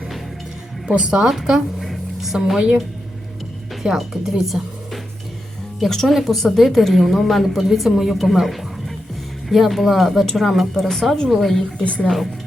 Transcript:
Посадка самої фіалки. Дивіться, якщо не посадити рівно, у мене, подивіться мою помилку. Я була вечорами пересаджувала їх після.